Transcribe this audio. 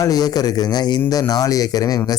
4 acre இருக்குதுங்க. இந்த 4 ஏக்கருமே இவங்க